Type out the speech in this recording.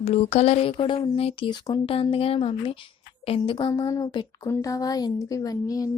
Blue colour కూడా ఉన్నాయి, తీసుకుంటా అంది. కానీ మమ్మీ ఎందుకు అమ్మ నువ్వు పెట్టుకుంటావా, ఎందుకు ఇవన్నీ అని.